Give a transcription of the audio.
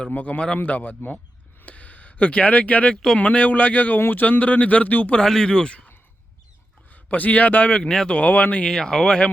કે અમારા અમદાવાદમાં. કે ક્યારેક ક્યારેક તો મને એવું લાગે કે હું ચંદ્રની ધરતી ઉપર હાલી રહ્યો છું. પછી યાદ આવે કે ત્યાં તો હવા નહીં, અહીંયા હવા હે.